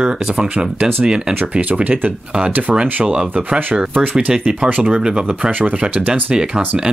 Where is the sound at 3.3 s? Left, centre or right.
Right.